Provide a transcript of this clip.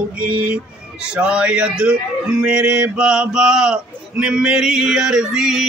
होगी। शायद मेरे बाबा ने मेरी अर्जी।